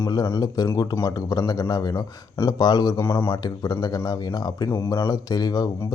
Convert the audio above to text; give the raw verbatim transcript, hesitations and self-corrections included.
நல்ல பெருங்கூட்டு மாட்டுக்கு பிறந்த கன்றா வேணும், நல்ல பால் வர்க்கமான மாட்டிற்கு பிறந்த கன்றா வேணும் அப்படின்னு ரொம்ப நாளாக தெளிவாக ரொம்ப.